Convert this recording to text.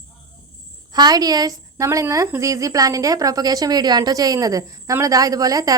Hi dears, നമ്മളിന്ന് ZZ പ്ലാന്റിന്റെ propagation video ആണ് ചെയ്യുന്നത്. നമ്മളിതാ ഇതുപോലെ.